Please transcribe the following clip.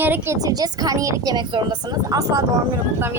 Karnıyarık getireceğiz. Karnıyarık yemek zorundasınız. Asla doğum günü kutlamayacaksınız.